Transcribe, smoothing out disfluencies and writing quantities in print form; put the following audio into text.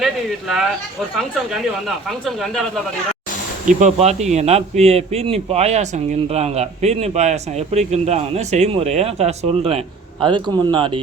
Relative வீட்டில் ஒரு ஃபங்க்ஷனுக்காண்டி வந்தோம். ஃபங்க்ஷனுக்கு வந்த இடத்துல பார்த்தீங்கன்னா இப்போ பார்த்தீங்கன்னா பீர்னி பாயாசம் கிண்டுறாங்க. பீர்னி பாயாசம் எப்படி கிண்டுறாங்கன்னு செய்முறையை நான் சொல்கிறேன். அதுக்கு முன்னாடி.